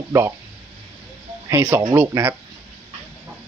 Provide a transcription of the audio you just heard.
ดอก ให้2ลูกนะครับ